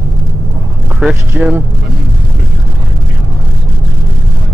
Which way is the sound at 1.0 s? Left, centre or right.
Centre.